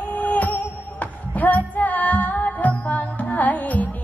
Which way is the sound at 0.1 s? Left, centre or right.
Left.